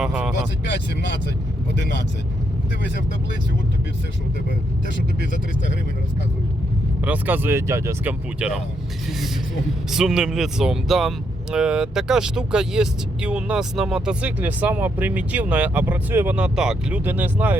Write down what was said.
25, 17, 11. Дивися в таблицю, от тобі все, що у тебе, те, що тобі за 300 гривень розказують. Розказує дядя з комп'ютером. Да, с умным лицом, да. Така штука є і у нас на мотоциклі, сама примітивна, а працює вона так. Люди не знають.